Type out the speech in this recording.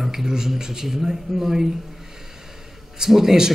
Bramki drużyny przeciwnej. No i w smutniejszych